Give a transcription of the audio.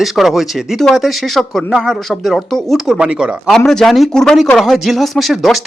আদেশ করা হয়েছে। দ্বিতীয় আয়াতের শেষ অক্ষর নাহার শব্দের অর্থ উট কোরবানি করা। আমরা জানি কুরবানি করা হয় জিলহজ মাসের 10।